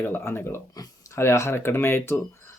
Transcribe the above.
ಆನೆಗಳು. ಅಲ್ಲಿ ಆಹಾರ ಕಡಿಮೆ ಆಯಿತು.